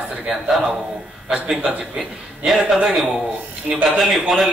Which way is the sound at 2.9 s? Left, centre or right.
Centre.